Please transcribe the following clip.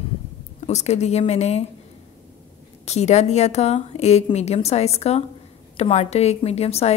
उसके लिए मैंने खीरा लिया था एक मीडियम साइज़ का, टमाटर एक मीडियम साइज़।